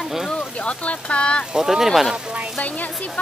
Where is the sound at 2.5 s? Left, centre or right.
Left.